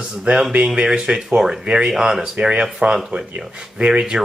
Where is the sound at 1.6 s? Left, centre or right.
Centre.